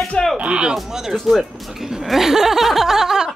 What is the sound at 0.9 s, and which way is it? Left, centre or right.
Music, centre.